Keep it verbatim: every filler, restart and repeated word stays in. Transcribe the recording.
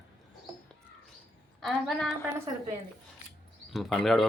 ఆమె పని ఆమె పని సరిపోయింది. పండుగ.